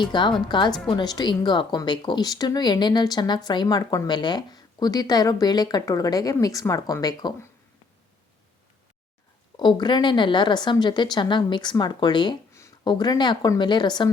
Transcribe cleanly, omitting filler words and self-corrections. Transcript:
ಈಗ ಒಂದು ಕಾಲು ಸ್ಪೂನಷ್ಟು ಇಂಗು ಹಾಕ್ಕೊಬೇಕು. ಇಷ್ಟನ್ನು ಎಣ್ಣೆನಲ್ಲಿ ಚೆನ್ನಾಗಿ ಫ್ರೈ ಮಾಡ್ಕೊಂಡ್ಮೇಲೆ ಕುದೀತಾ ಇರೋ ಬೇಳೆ ಕಟ್ಟೊಳಗಡೆಗೆ ಮಿಕ್ಸ್ ಮಾಡ್ಕೊಬೇಕು. ಒಗ್ಗರಣೆನೆಲ್ಲ ರಸಂ ಜೊತೆ ಚೆನ್ನಾಗಿ ಮಿಕ್ಸ್ ಮಾಡ್ಕೊಳ್ಳಿ. ಒಗ್ಗರಣೆ ಹಾಕ್ಕೊಂಡ್ಮೇಲೆ ರಸಂ.